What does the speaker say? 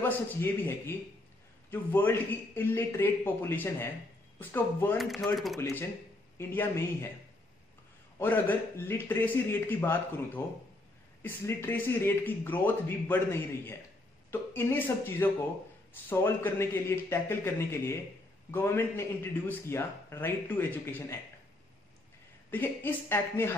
सच ये भी है कि जो वर्ल्ड की इलिटरेट पॉपुलेशन है उसका 1/3 पॉपुलेशन इंडिया में ही है। और अगर लिटरेसी रेट की बात करूं तो इस लिटरेसी रेट की ग्रोथ भी बढ़ नहीं रही है। तो इन्हीं सब चीजों को सॉल्व करने के लिए, टैकल करने के लिए गवर्नमेंट ने इंट्रोड्यूस किया right to education act. देखिए, इस एक्ट ने